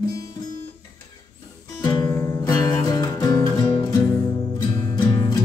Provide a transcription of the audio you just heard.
(no speech)